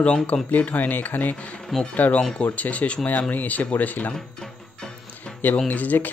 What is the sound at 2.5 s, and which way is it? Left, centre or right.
Speech, left.